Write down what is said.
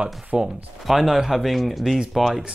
Performs. I know having these bikes